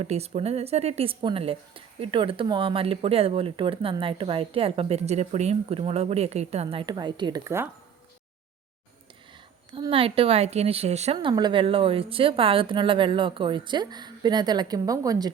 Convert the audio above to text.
Teaspoon, ചെറിയ ടീസ്പൂണല്ലേ, ഇട്ട് കൊടുത്ത് മല്ലിപ്പൊടി അതുപോലെ ഇട്ട് കൊടുത്ത് നന്നായിട്ട് വഴറ്റി അല്പം പെരിഞ്ചീരപ്പൊടിയും കുരുമുളക് പൊടിയൊക്കെ ഇട്ട് നന്നായിട്ട് വഴറ്റിയെടുക്കുക. നന്നായിട്ട് വഴറ്റിയതിന് ശേഷം നമ്മൾ വെള്ളം ഒഴിച്ച് പാകത്തിനുള്ള വെള്ളമൊക്കെ ഒഴിച്ച് പിന്നെ തിളയ്ക്കുമ്പം കൊഞ്ചിട്ട്.